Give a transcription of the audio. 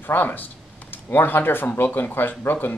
Promised. Warren Hunter from Brooklyn.